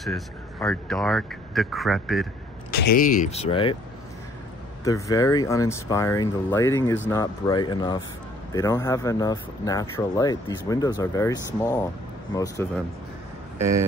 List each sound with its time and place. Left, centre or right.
0.0 s speech: centre
2.7 s speech: left
4.8 s speech: centre
13.6 s speech: centre